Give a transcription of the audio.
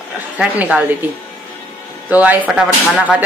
Set निकाल दी थी। तो गाइस फटाफट खाना खाते।